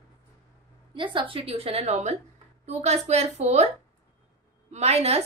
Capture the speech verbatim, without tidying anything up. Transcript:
ये सब्सटीट्यूशन है normal. To का square four minus.